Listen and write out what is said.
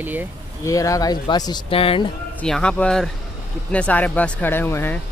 लिए। ये रहा guys bus stand, यहाँ पर कितने सारे बस खड़े हुए हैं।